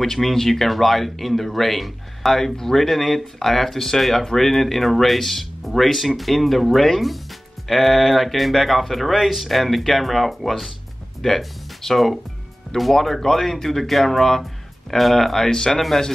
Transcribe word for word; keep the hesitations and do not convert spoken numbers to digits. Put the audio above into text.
Which means you can ride it in the rain. I've ridden it, I have to say I've ridden it in a race, racing in the rain, and I came back after the race and the camera was dead. So the water got into the camera. Uh, I sent a message.